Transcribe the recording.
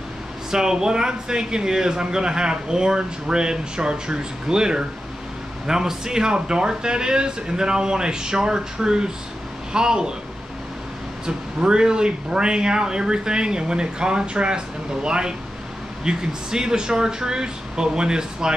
So what I'm thinking is I'm gonna have orange, red, and chartreuse glitter. Now I'm gonna see how dark that is, and then I want a chartreuse holo to really bring out everything, and when it contrasts in the light, you can see the chartreuse, but when it's